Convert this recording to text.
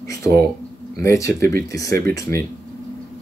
Što nećete biti sebični.